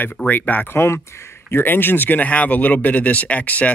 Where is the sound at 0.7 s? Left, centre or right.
Left.